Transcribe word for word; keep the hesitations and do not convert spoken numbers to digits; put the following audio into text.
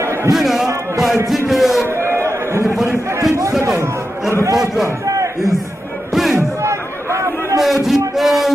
Winner by T K O in the forty-fifth seconds of the first round is Prince Moji.